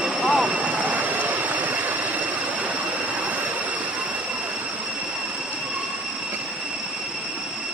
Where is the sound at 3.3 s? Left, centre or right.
Right.